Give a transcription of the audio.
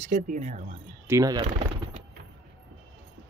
इसके 3000 मांगे। 3000।